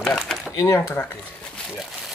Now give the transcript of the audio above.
Nah, ini yang terakhir ya.